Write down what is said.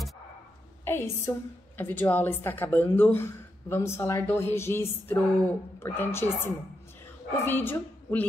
É isso, a videoaula está acabando. Vamos falar do registro, importantíssimo. O vídeo, o link.